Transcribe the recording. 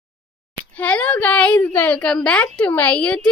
Hello guys, welcome back to my YouTube.